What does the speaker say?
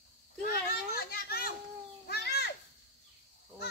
Cười.